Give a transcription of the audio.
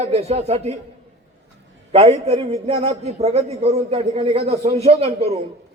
देशासाठी काहीतरी विज्ञानाची प्रगती करून त्या ठिकाणी एखादं संशोधन करून.